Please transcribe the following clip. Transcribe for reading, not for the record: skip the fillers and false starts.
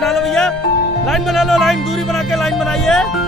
बना लो भैया, लाइन बना लो, लाइन दूरी बना के लाइन बनाइए।